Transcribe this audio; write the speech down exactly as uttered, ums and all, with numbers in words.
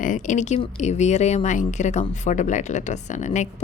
എനിക്കും വിയർ ചെയ്യാൻ ഭയങ്കര കംഫർട്ടബിൾ ആയിട്ടുള്ള ഡ്രസ്സാണ്. നെക്ക്.